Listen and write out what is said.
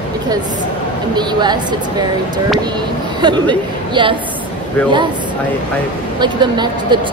Because in the US it's very dirty. Really? Yes. Well, Yes. I Like the